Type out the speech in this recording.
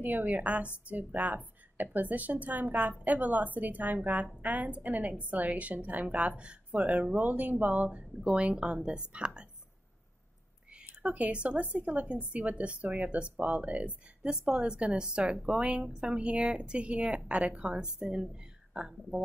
Video, we are asked to graph a position time graph, a velocity time graph, and an acceleration time graph for a rolling ball going on this path. Okay, so let's take a look and see what the story of this ball is. This ball is going to start going from here to here at a constant velocity.